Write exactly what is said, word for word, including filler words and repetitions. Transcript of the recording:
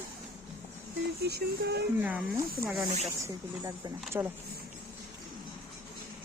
কি সুন্দর। না আম্মু, তোমার অনেক আছে, এগুলি লাগবে না, চলো।